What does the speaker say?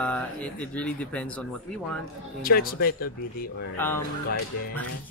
It really depends on what we want. You know. Church ba ito, Billy, or garden?